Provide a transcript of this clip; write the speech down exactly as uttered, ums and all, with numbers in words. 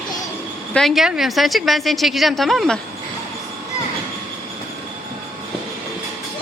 Ben gelmiyorum. Sen çık, ben seni çekeceğim, tamam mı?